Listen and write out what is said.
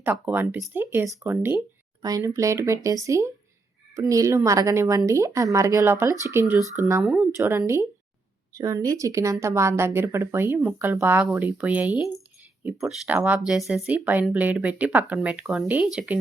తక్కువ అనిపిస్తే వేసుకోండి. పైన ప్లేట్ పెట్టేసి ఇప్పుడు నీళ్ళు మరగనివ్వండి. అది మరిగే లోపల చికెన్ చూసుకుందాము. చూడండి చూడండి, చికెన్ అంతా బాగా దగ్గర పడిపోయి ముక్కలు బాగా ఉడికిపోయాయి. ఇప్పుడు స్టవ్ ఆఫ్ చేసేసి పైన ప్లేట్ పెట్టి పక్కన పెట్టుకోండి. చికెన్.